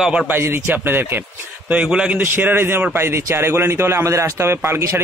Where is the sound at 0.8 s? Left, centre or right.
Right.